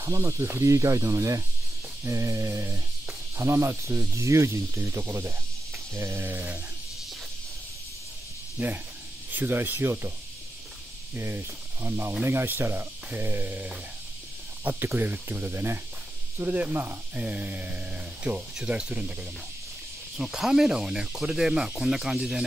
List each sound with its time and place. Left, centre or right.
0.0 s speech: right
6.2 s speech: right
8.6 s speech: right
11.1 s speech: right
16.4 s speech: right
20.2 s speech: centre